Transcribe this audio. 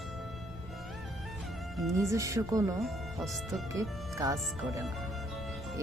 নিজস্ব কোনো হস্তক্ষেপ কাজ করে না।